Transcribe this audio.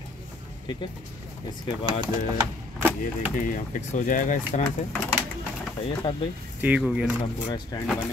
ठीक है। इसके बाद ये देखें यहाँ फिक्स हो जाएगा इस तरह से। सही है साथ भाई, ठीक हो गया। इसका पूरा स्टैंड बने।